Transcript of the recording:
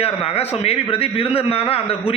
இருந்தாங்க. So maybe Pradeep இருந்திருந்தாங்கன்னா அந்த குறி.